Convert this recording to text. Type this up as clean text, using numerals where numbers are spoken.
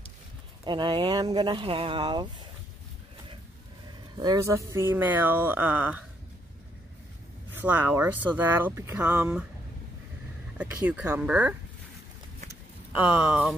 And I am gonna have, there's a female flower, so that'll become a cucumber.